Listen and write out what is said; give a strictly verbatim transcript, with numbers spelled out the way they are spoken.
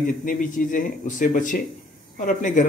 जितनी भी चीज़ें हैं उससे बचें और अपने घर।